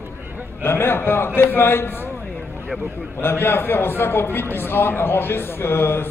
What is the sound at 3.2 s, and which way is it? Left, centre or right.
A man's voice, left.